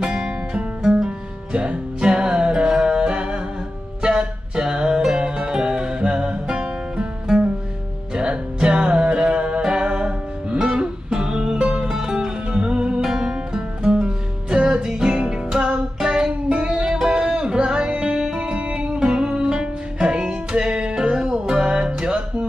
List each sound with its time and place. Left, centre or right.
0.0 s music: right
0.8 s music: centre
1.5 s music: right
16.3 s music: right; by 18.5 s centre
18.5 s music: right